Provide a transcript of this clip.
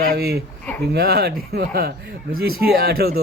ပြီ။ သူများဒီမှာ မကြည့်ကြည့်အားထုတ်